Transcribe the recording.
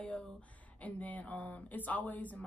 And then it's always in my